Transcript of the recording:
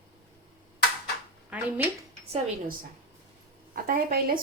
आणि मीठ चवीनुसार. आता हे पहिले.